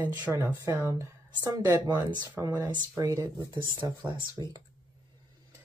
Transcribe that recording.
And sure enough, found some dead ones from when I sprayed it with this stuff last week.